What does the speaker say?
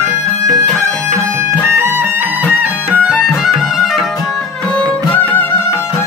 (no speech)